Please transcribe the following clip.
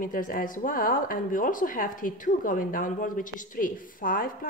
as well, and we also have T2 going downwards, which is 3. 5 plus